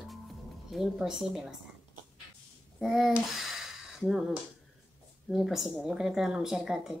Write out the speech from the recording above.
E imposibil asta. Nu, nu. Nu e posibil. Eu cred că am încercat.